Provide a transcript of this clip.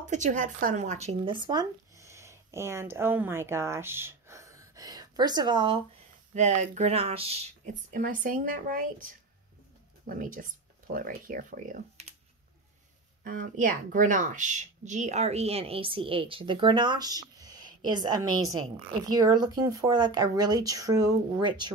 That you had fun watching this one. And oh my gosh. First of all, the Grenache, am I saying that right? Let me just pull it right here for you. Yeah, Grenache, Grenache. The Grenache is amazing. If you're looking for like a really true, rich